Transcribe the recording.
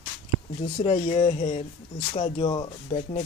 दूसरा ये है उसका जो बैठने।